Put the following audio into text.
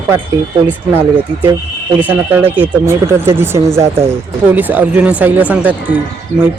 Party police पण आलेले आहेत. इथे पोलिसांना कळलं की इथं हॉस्पिटलच्या दिशेने जात आहे. पोलीस अर्जुन आणि साईला सांगतात की.